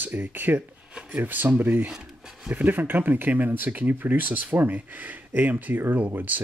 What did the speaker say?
A kit, if a different company came in and said, can you produce this for me? AMT Ertl would say,